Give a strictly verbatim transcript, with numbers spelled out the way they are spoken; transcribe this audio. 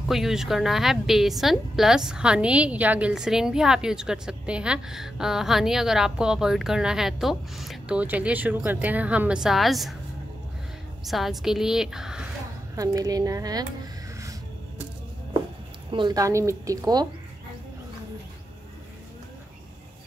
को यूज करना है बेसन प्लस हनी या ग्लिसरीन भी आप यूज कर सकते हैं। हनी अगर आपको अवॉइड करना है तो। तो चलिए शुरू करते हैं हम मसाज। मसाज के लिए हमें लेना है मुल्तानी मिट्टी को।